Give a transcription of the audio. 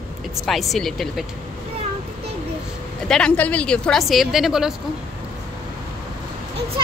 It's spicy little bit. That uncle will give. थोड़ा सेब देने बोलो उसको.